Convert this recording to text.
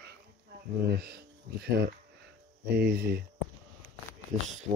Yes, look how easy this.